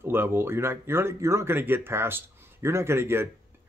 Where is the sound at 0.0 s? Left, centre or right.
Right.